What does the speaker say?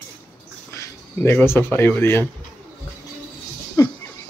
देखो सफाई हो रही है।